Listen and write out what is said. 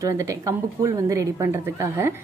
வந்துட்டேன். கம்பு கூழ் வந்து ரெடி பண்ணுறதுக்காக.